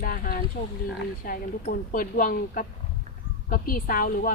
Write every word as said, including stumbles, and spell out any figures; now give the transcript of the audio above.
ดาหารโชคดีมีชัยกันทุกคน เปิดดวงกับ กับพี่สาวหรือว่า